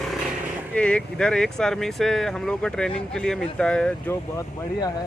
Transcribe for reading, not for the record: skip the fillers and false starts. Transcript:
ये एक इधर एक्स आर्मी से हम लोग को ट्रेनिंग के लिए मिलता है, जो बहुत बढ़िया है।